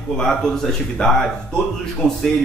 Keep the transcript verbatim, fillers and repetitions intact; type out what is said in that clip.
Lá todas as atividades, todos os conselhos.